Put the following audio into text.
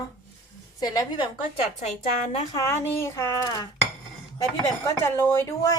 เสร็จแล้วพี่แบมก็จัดใส่จานนะคะนี่ค่ะ และพี่แบมก็จะโรยด้วย